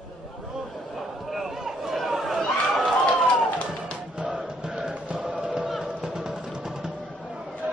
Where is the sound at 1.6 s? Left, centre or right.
Centre.